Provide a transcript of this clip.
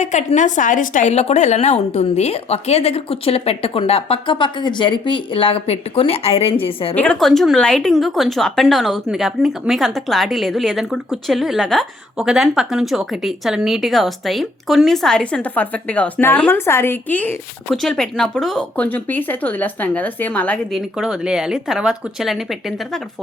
కట్టిన శారీ స్టైల్లో కూడా ఇలానే ఉంటుంది. ఒకే దగ్గర కుచ్చెలు పెట్టకుండా పక్క పక్కకి జరిపి ఇలాగ పెట్టుకొని ఐరన్ చేశారు. ఇక్కడ కొంచెం లైటింగ్ కొంచెం up and down అవుతుంది కాబట్టి మీకు అంత క్లారిటీ లేదు. లేదనుకుంటే కుచ్చెలు ఇలాగా ఒకదాని పక్క నుంచి ఒకటి చాలా నీట్గా వస్తాయి. కొన్ని శారీస్ ఎంత పర్ఫెక్ట్గా వస్తాయి. నార్మల్ శారీకి కుచ్చెలు పెట్టినప్పుడు కొంచెం పీస్ అయితే వదిలేస్తాం కదా, సేమ్ అలాగే దీనికి కూడా వదిలేయాలి. తర్వాత కుచ్చెలన్నీ పెట్టిన తర్వాత అక్కడ.